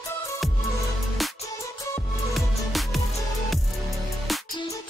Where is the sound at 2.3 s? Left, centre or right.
Centre.